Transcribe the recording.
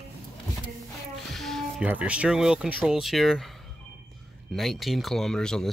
You have your steering wheel controls here. 19 kilometers on this.